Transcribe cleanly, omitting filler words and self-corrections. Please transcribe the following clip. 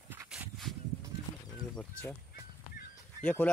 ये बच्चा ये खुला।